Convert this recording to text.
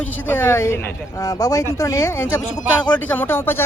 बाबा आहेत मित्रांनो हे, यांच्यापाशी खूप चांगल्या क्वालिटीच्या मोठ्या मापाच्या.